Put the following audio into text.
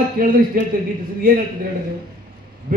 ಕೇಳಿದ್ರೆ ಇಷ್ಟು ಹೇಳ್ತೀರಿ ಡೀಟೇಲ್ಸ್. ಏನು ಹೇಳ್ತಿದ್ರಿ ಹೇಳಿ ನೀವು?